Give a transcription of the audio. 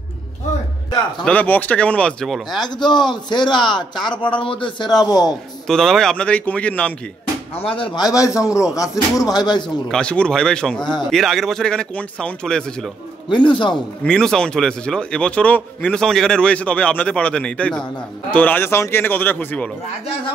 দাদা, বক্সটা কেমন বাজছে বলো? একদম সেরা, চার পাড়ার মধ্যে সেরা বক্স। তো দাদা ভাই, আপনাদের এই কমিটির নাম কি? আমাদের ভাই ভাই সংগ্রহ, কাশীপুর ভাই ভাই সংগ্রহ। কাশীপুর ভাই ভাই সংঘ। হ্যাঁ। এর আগের বছর এখানে কোন সাউন্ড চলে এসেছিল? মিনু সাউন্ড। মিনু সাউন্ড চলে এসেছিল। এবছরও মিনু সাউন্ড এখানে রয়েছে, তবে আপনাদের পাড়াতে নেই, তাই তো? না, না। তো রাজা সাউন্ডকে এনে কতটা খুশি বলো? রাজা।